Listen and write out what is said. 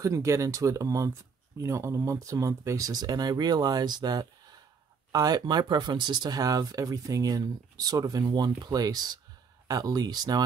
Couldn't get into it a month, you know, on a month-to-month basis. And I realized that my preference is to have everything in sort of in one place at least. Now,